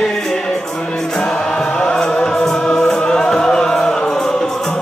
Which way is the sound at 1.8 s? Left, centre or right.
Centre.